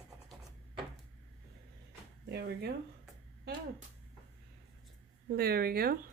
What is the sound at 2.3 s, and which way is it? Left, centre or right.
Speech, right.